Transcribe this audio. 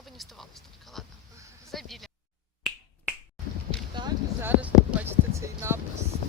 Бы не вставала столько, ладно. Забили. І так, зараз ви бачите цей напис.